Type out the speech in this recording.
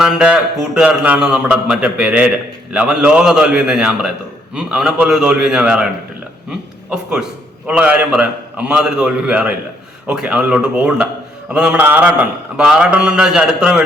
കൂട്ടുകാരനാണ് നമ്മുടെ മറ്റേ പെരേര. അവൻ ലോക തോൽവി എന്നേ ഞാൻ പറയത്തുള്ളൂ. അവനെ പോലെ ഒരു തോൽവി ഞാൻ വേറെ കണ്ടിട്ടില്ല. ഓഫ് കോഴ്സ് ഉള്ള കാര്യം പറയാം, അമ്മാതിരി തോൽവി വേറെ ഇല്ല. ഓക്കെ, അവനിലോട്ട് പോകണ്ട. അപ്പൊ നമ്മുടെ ആറാട്ടണ്ണൻ, അപ്പൊ ആറാട്ടണ്ണന്റെ ചരിത്രം.